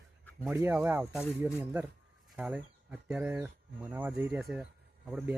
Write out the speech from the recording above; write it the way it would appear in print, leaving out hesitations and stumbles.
મળીએ હવે આવતા વિડીયોની અંદર કાલે. અત્યારે મનાવા જઈ રહ્યા છે આપણે બે.